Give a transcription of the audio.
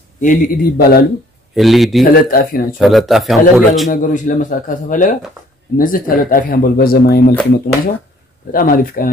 LED ይባላሉ። LED። ተለጣፊ ናቸው። ተለጣፊ አምፖሎች። ቀለል ያሉ ነገሮች ለመስራት ከተፈለገ እነዚህ ተለጣፊ አምፖል በዘመናዊ መልክ የመጡ ናቸው። በጣም አሪፍ።